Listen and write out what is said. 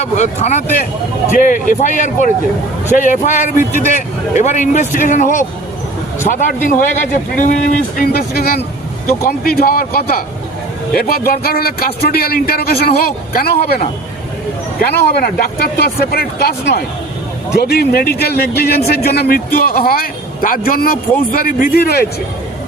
থানাতে যে এফআইআর করেছে, সেই এফআইআর ভিত্তিতে এবারে ইনভেস্টিগেশন হোক। 7-8 দিন হয়ে গেছে, প্রিলিমিনারি ইনভেস্টিগেশন তো কমপ্লিট হওয়ার কথা। এরপর দরকার হলে কাস্টোডিয়াল ইন্টারোগেশন হোক। কেন হবে না? কেন হবে না? ডাক্তার তো আর সেপারেট ক্লাস নয়। যদি মেডিকেল নেগলিজেন্সের জন্য মৃত্যু হয়, তার জন্য ফৌজদারি বিধি রয়েছে।